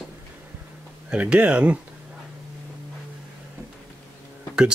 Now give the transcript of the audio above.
And again, good